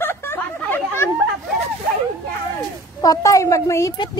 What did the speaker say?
Patay ang butterfly niyan. Patay, magmaipit.